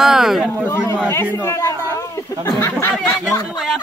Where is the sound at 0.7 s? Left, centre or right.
Left.